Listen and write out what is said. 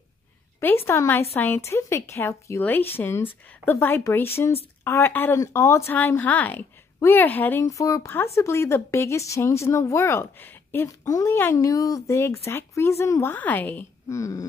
Based on my scientific calculations, the vibrations are at an all-time high. We are heading for possibly the biggest change in the world. If only I knew the exact reason why.